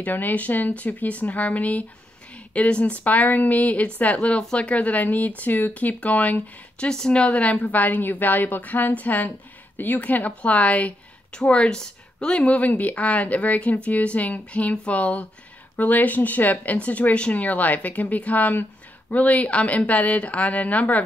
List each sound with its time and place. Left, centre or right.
0.0 s a woman's voice: left
6.9 s a woman's voice: centre